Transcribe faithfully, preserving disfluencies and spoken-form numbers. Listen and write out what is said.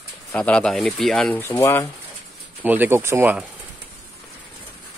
Rata-rata ini pian semua, multicook semua.